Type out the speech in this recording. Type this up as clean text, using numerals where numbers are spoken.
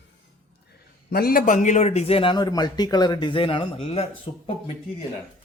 നല്ല ഭംഗിയുള്ള ഒരു ഡിസൈനാണ്, ഒരു മൾട്ടി കളർ ഡിസൈനാണ്, നല്ല സൂപ്പർ മെറ്റീരിയലാണ്.